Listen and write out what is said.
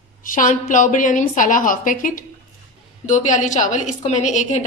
शान पुलाव बिरयानी मसाला half packet, 2 प्याली चावल, इसको मैंने 1 घंटा।